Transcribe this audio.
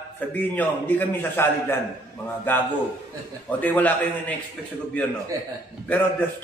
Sabihin nyo, hindi kami sasali dyan, mga gago. O di wala kayong ina-expect sa gobyerno. Pero the